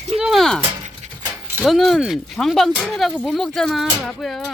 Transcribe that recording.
순종아, 너는 방방 뛰느라고 못 먹잖아, 바보야.